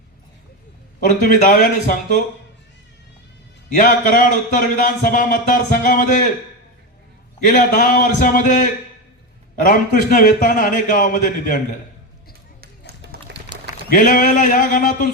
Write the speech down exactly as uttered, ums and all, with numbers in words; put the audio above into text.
परंतु मी दाव्याने सांगतो, या कराड उत्तर विधानसभा मतदारसंघामध्ये गेल्या दहा वर्षामध्ये रामकृष्ण वेतानं अनेक गावामध्ये निधी आणलेला. गेल्या वेळेला या गणातून.